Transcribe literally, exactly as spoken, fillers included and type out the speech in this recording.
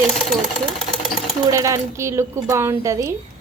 చేసుకోవచ్చు. చూడడానికి లుక్ బాగుంటుంది.